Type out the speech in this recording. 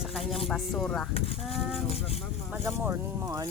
Sa kanyang basura. Maga morning morning.